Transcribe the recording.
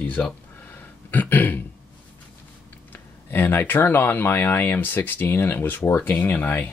These up. And I turned on my IM16 and it was working, and I